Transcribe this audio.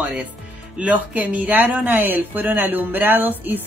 Los que miraron a él fueron alumbrados y